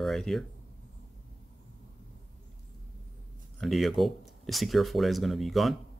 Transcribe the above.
Right here. And there you go. The secure folder is going to be gone.